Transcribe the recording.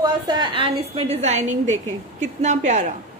हुआ सा एंड इसमें डिजाइनिंग देखें कितना प्यारा।